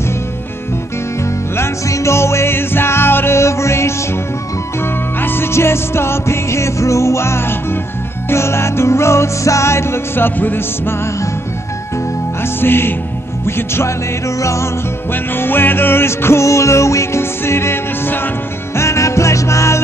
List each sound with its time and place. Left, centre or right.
1.9 s music: left
5.2 s music: left
12.5 s speech: left
13.5 s music: left
15.3 s music: left
18.8 s music: left